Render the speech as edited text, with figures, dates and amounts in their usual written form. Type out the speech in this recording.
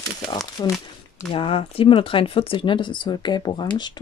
Das ist auch so ein, ja, 743, ne? Das ist so gelb-orange.